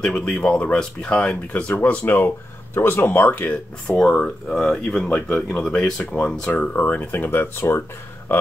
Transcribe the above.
They would leave all the rest behind because there was no market for even like the, you know, the basic ones or anything of that sort.